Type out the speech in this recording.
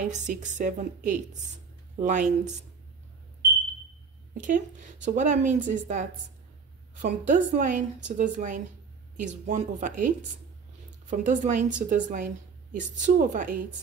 6, 7, 8 lines. Okay, so what that means is that from this line to this line is 1 over 8. From this line to this line is 2 over 8.